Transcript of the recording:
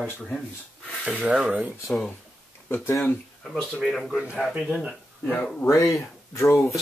Chrysler Hemis. Is that right? So, but then... That must have made him good and happy, didn't it? Yeah, Ray drove.